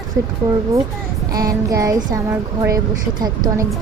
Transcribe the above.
Outfit পরবো। And guys, আমার ঘরে বসে থাকতে অনেক।